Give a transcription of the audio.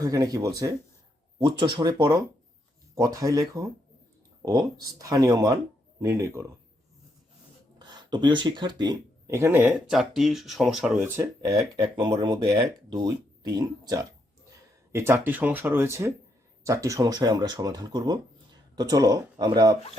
এখানে কি বলছে? উচ্চস্বরে পড়ো, কথায় লেখো ও স্থানীয় মান নির্ণয় করো। তো প্রিয় শিক্ষার্থী, এখানে চারটি সমস্যা রয়েছে। এক নম্বরের মধ্যে 1, 2, 3, 4, এই চারটি সমস্যা রয়েছে। চারটি সমস্যায় আমরা সমাধান করব। তো চলো আমরা।